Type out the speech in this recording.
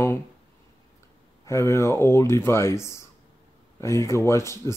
Having an old device, and you can watch the